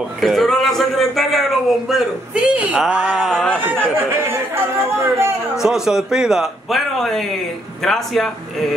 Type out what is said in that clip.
Esto era la secretaria de los bomberos. Sí. Ah. Socio, despida. Bueno, gracias.